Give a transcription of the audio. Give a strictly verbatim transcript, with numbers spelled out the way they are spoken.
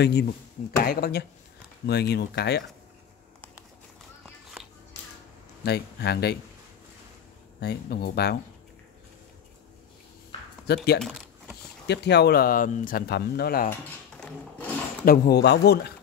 mười nghìn một cái các bác nhé, mười nghìn một cái ạ. Đây, hàng đây. Đấy, đồng hồ báo rất tiện. Tiếp theo là sản phẩm đó là đồng hồ báo vôn ạ.